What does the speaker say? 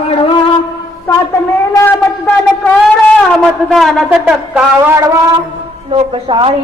वाढवा. 7 मेला मतदान करा, मतदानाचा टक्का वाढवा. लोकशाही.